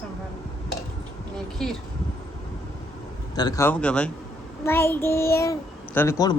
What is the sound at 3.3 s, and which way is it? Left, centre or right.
A child's voice, centre.